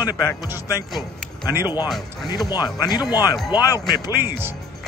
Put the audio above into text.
It back, which is thankful. I need a wild. I need a wild. I need a wild. Wild me, please.